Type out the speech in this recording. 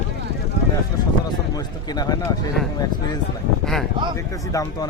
মানে আসলে সচরাচর মহিষ তো কেনা হয় না, সেরকম এক্সপিরিয়েন্স নাই। দেখতেছি দাম তো।